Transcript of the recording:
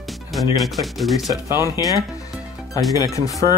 And then you're going to click the reset phone here. You're going to confirm.